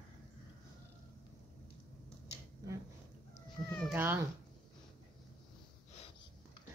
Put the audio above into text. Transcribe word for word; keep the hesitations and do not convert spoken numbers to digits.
Ngon.